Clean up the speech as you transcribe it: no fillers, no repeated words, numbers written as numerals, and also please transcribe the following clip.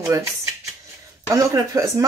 I'm not going to put as much.